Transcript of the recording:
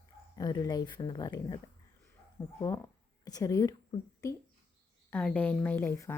ഒരു ലൈഫ് എന്ന് പറയുന്നത്. അപ്പോൾ ചെറിയൊരു കുട്ടി day in my ലൈഫാണ്.